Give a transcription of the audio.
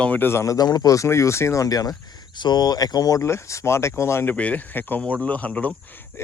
കിലോമീറ്റേഴ്സാണ്. ഇത് നമ്മൾ personally use ചെയ്യുന്ന വണ്ടിയാണ്. സോ എക്കോ മോഡിൽ, സ്മാർട്ട് എക്കോ എന്നാണ് അതിന്റെ പേര്. എക്കോ മോഡിൽ 100ഉം.